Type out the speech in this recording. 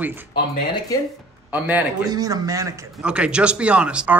Week. A mannequin? A mannequin. What do you mean a mannequin? Okay, just be honest. Are